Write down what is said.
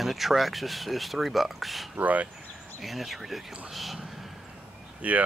And the Trex is $3. Right. And it's ridiculous. Yeah.